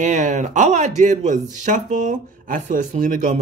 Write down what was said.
And all I did was shuffle. I said Selena Gomez.